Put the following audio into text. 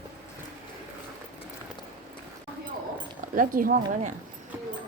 แล้วกี่ห้องแล้วเนี่ย